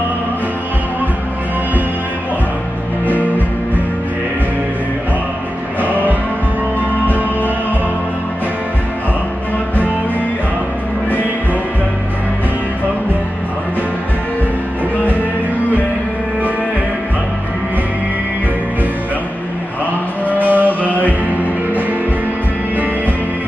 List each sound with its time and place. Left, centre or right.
3.1 s music: left
20.2 s music: left